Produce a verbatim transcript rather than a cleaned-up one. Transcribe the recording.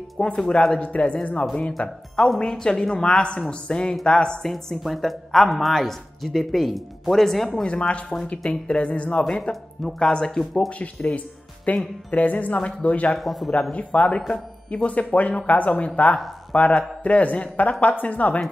Configurada de trezentos e noventa, aumente ali no máximo cem, tá? cento e cinquenta a mais de D P I. Por exemplo, um smartphone que tem trezentos e noventa, no caso aqui o Poco X três tem trezentos e noventa e dois já configurado de fábrica, e você pode, no caso, aumentar para trezentos, para quatrocentos e noventa.